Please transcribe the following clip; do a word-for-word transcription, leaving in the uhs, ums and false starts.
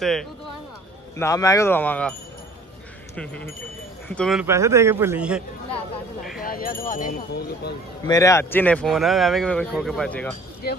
ना मैं क्यों दवावांगा? तू मैनू पैसे दे के भुल्ली है। मेरे हाथ च ही ने फोन, एवें किवें कोई खो के भज्जेगा।